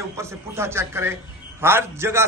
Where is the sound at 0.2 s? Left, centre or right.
Centre.